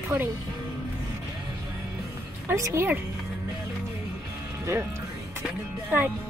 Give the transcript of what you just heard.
Pudding. I'm scared. Yeah. Like.